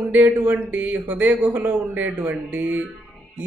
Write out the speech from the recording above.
ఉండేటువంటి హృదయ గుహలో ఉండేటువంటి.